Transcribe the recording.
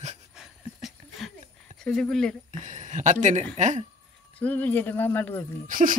ಸುದಿ ಪುಲ್ಲೇರು. ಅತ್ತೆ. ಸುದಿ ಪೂಜೆ ಮಾಡ್ಬೋದು.